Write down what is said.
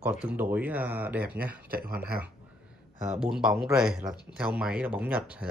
Còn tương đối đẹp nhá, chạy hoàn hảo. Bốn bóng rề là theo máy là bóng Nhật.